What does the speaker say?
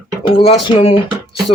У власному.